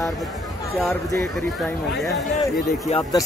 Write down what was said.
4 बजे के करीब टाइम हो गया है। ये देखिए आप।